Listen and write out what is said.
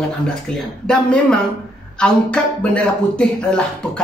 Anda sekalian. Dan memang angkat bendera putih adalah perkara.